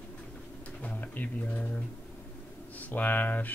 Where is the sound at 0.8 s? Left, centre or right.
Left.